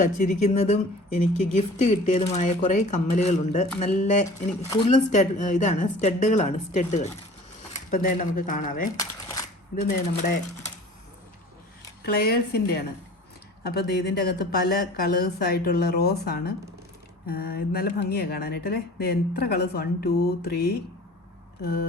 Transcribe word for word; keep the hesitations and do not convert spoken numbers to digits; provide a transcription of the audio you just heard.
വച്ചിരിക്കുന്നതും എനിക്ക് ഗിഫ്റ്റ് കിട്ടിയതുമായ കുറേ കമ്മലുകളുണ്ട്. നല്ല എനിക്ക് കൂടുതലും സ്റ്റഡ് ഇതാണ്, സ്റ്റഡുകളാണ്, സ്റ്റഡുകൾ. അപ്പം എന്തായാലും നമുക്ക് കാണാവേ. ഇത് ദേ നമ്മുടെ ക്ലെയേഴ്സിന്റെയാണ്. അപ്പോൾ ദേ ഇതിന്റെ അകത്ത് പല കളേഴ്സായിട്ടുള്ള റോസാണ്. ഇത് നല്ല ഭംഗിയാണ് കാണാനായിട്ടല്ലേ. ഇത് എത്ര colours? One two three.